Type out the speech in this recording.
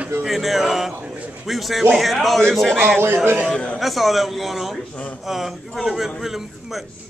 Here and there, we were saying we had the ball, they were saying they had the ball. That's all that was going on. Really, really, really much.